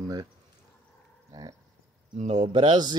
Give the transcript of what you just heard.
Né? No Brasil.